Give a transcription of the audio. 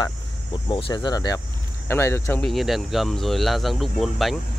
Một mẫu xe rất là đẹp. Em này được trang bị như đèn gầm rồi la răng đúc 4 bánh.